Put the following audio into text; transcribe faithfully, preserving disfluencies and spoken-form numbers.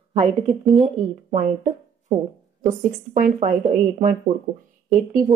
Height कितनी है eight point four, तो six point five और eight point four को एट्टी फोर।